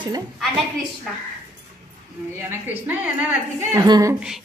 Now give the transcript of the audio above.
ଆନା କୃଷ୍ଣା। ୟା ନା କୃଷ୍ଣା, ୟା ନା ରାଧିକା।